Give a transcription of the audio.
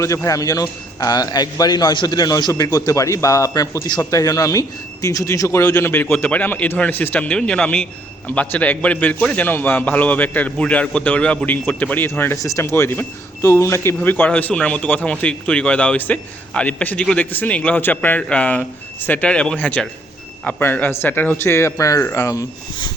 যে ভাই আমি যেন একবারই 900 দিলে 900 বের করতে পারি, বা আপনার প্রতি সপ্তাহে যেন আমি 300 300 করেও যেন বের করতে পারি, আমার এই ধরনের সিস্টেম দেবেন যেন আমি বাচ্চাটা একবারে বের করে যেন ভালোভাবে একটা ব্রুডার করতে পারি বা ব্রুডিং করতে পারি, এই ধরনের একটা সিস্টেম করে দেবেন। তো ওনাকে এভাবেই করা হয়েছে, ওনার মতো কথা মতোই তৈরি করে দেওয়া হয়েছে। আর এর পাশে যেগুলো দেখতেছেন এগুলো হচ্ছে আপনার সেটার এবং হ্যাচার। আপনার সেটার হচ্ছে আপনার।